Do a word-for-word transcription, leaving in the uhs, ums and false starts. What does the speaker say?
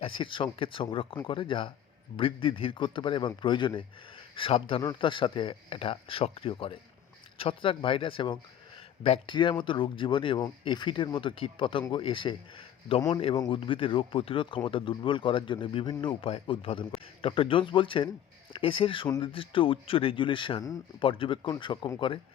Acid সংকেত সংরক্ষণ করে, যা বৃদ্ধি ধীর করতে পারে এবং প্রয়োজনে সাবধানতার সাথে এটা সক্রিয় করে। ছত্রাক, ভাইরাস এবং ব্যাকটেরিয়ার মতো রোগ জীবাণু এবং এফিডের মতো কীটপতঙ্গ এসে দমন এবং উদ্ভিদের রোগ প্রতিরোধ ক্ষমতা দুর্বল করার জন্য বিভিন্ন উপায় উদ্বোধন করে। ডক্টর জোন্স বলছেন, এসের সুনির্দিষ্ট উচ্চ রেজুলেশন পর্যবেক্ষণ সক্ষম করে।